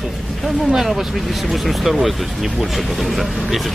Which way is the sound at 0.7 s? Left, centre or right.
Centre.